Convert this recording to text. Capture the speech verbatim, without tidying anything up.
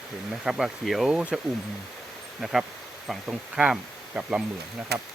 เห็นไหมครับว่าเขียวชอุ่ม นะครับ ฝั่งตรงข้ามกับลำเหมืองนะครับ